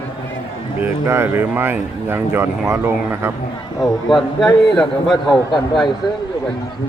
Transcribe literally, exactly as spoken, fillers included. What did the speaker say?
เบรกได้หรือไม่ยังหย่อนหัวลงนะครับ เอาก้อนใหญ่แล้วก็มาเท่าก้อนไรเสื้ออยู่บัด